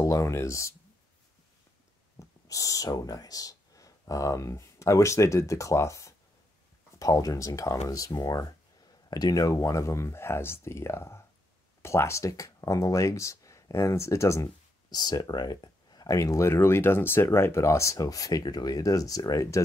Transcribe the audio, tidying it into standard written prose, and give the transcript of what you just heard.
Alone is so nice. I wish they did the cloth pauldrons and kamas more. I do know one of them has the plastic on the legs, and it doesn't sit right. I mean, literally doesn't sit right, but also figuratively, it doesn't sit right.